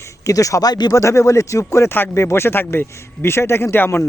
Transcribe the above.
কিন্তু সবাই বিপদ হবে বলে চুপ করে থাকবে, বসে থাকবে, বিষয়টা কিন্তু এমন।